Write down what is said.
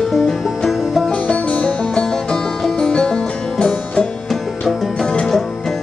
(no speech)